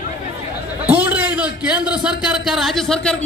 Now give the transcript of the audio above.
ಕೂಡ್ರೆ ಇದು ಕೇಂದ್ರ ಸರ್ಕಾರಕ್ಕೆ, ರಾಜ್ಯ ಸರ್ಕಾರಕ್ಕೆ.